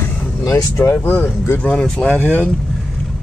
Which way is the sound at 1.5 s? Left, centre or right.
Left.